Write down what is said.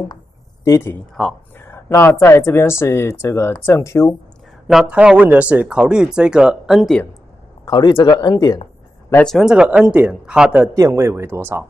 第一题，好，那在这边是这个正 Q，那他要问的是考虑这个 N 点，考虑这个 N 点，来，请问这个 N 点它的电位为多少？